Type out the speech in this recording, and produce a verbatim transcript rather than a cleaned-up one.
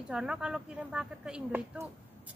Sono kalau kirim paket ke Indo itu.